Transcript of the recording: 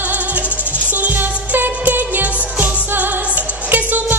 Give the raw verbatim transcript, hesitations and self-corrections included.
Son las pequeñas cosas que suman.